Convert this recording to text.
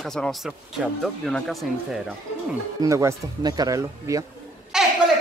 Casa nostra. Ci addobbi una casa intera. Prendo questo, nel carrello, via. Eccole.